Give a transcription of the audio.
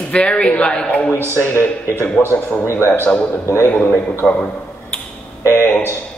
Very like. I always say that if it wasn't for relapse, I wouldn't have been able to make recovery. And